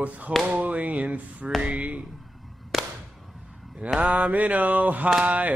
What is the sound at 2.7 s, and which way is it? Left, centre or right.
Whip, centre.